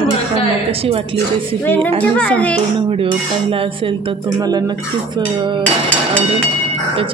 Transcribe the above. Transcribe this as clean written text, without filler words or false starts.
मित्रांनो, कशी वाटली रेसिपी आणि संपूर्ण व्हिडिओ पाहिला असेल तर तुम्हाला नक्कीच आवडेल. त्याच्या.